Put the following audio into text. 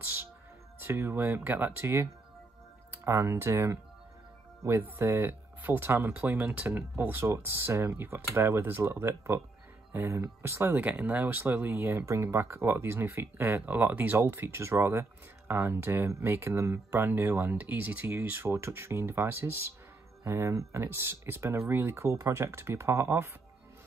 To get that to you, and with the full-time employment and all sorts, you've got to bear with us a little bit, but we're slowly getting there. We're slowly bringing back a lot of these a lot of these old features rather, and making them brand new and easy to use for touchscreen devices. And it's been a really cool project to be a part of.